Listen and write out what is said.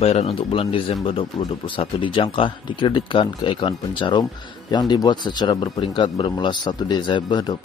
Bayaran untuk bulan Desember 2021 dijangka dikreditkan ke akaun pencarum yang dibuat secara berperingkat bermula 1 Desember.